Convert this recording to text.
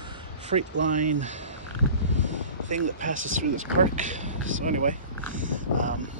Freight line thing that passes through this park. So anyway,